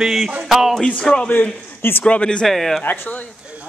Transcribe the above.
Oh, he's scrubbing. He's scrubbing his hair. Actually?